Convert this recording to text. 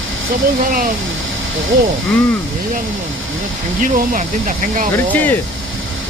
써본 사람 보고 왜냐면 이건 단기로 하면 안 된다 생각하고. 그렇지.